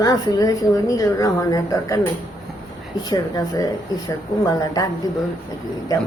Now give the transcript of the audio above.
আসলে নিল না হওয়ার দরকার নেই। ঈশ্বরের কাছে ঈশ্বর কুম্বালা ডাক দিব।